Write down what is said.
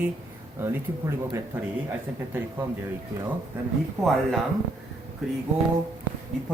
리튬 폴리머 배터리, 알센 배터리 포함되어 있고요. 그 다음에 리포 알람, 그리고 리포.